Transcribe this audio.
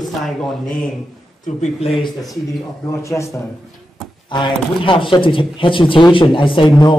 Saigon name to replace the city of Dorchester. I without hesitation, I say no.